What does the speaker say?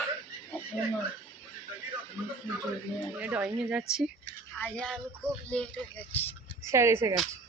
ড্রয়িংয়ে যাচ্ছি। আজ আমি খুব লেট হয়ে গেছি। স্যার এসে গেছে।